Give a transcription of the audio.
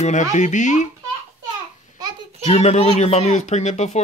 You want to have baby? Do you remember when your mommy was pregnant before?